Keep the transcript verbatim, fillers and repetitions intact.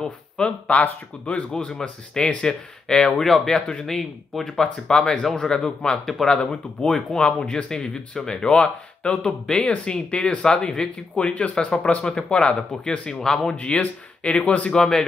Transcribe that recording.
Fantástico, dois gols e uma assistência. É, o Yuri Alberto hoje nem pôde participar, mas é um jogador com uma temporada muito boa e com o Ramón Díaz tem vivido o seu melhor. Então eu tô bem assim interessado em ver o que o Corinthians faz para a próxima temporada, porque assim, o Ramón Díaz, ele conseguiu a melhor